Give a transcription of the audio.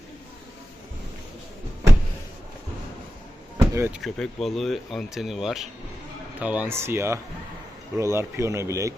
Evet, köpek balığı anteni var. Tavan siyah. Buralar piyano bilek.